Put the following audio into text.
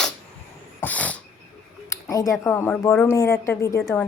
এই দেখো আমার বড় মেয়ের একটা ভিডিও তোমাদের।